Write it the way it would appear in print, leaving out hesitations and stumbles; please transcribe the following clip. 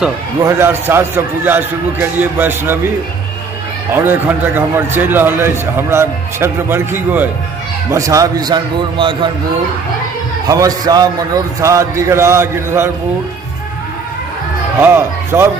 2007 से पूजा शुरू केलिए वैष्णवी और एखन तक हमर चलि रहल अछि। हमरा क्षेत्र बड़की गो अइ, बसहा, बिशनपुर, माखनपुर, हवस्सा, मनोरथा, दिगरा, गिरधरपुर, हाँ सब।